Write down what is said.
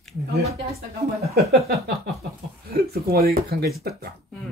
頑張って、明日頑張る。そこまで考えちゃったか。うん。